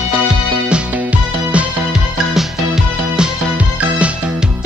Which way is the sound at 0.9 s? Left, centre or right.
Right.